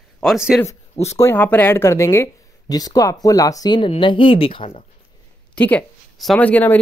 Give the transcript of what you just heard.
और सिर्फ उसको यहाँ पर ऐड कर देंगे जिसको आपको लास्ट सीन नहीं दिखाना, ठीक है। समझ गए ना मेरी।